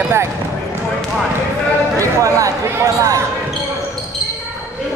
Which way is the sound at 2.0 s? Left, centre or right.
Right.